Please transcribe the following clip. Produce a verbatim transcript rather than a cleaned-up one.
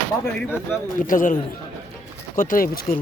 ఇట్లా జరుగుతుంది. కొత్తది వేయించుకోరు.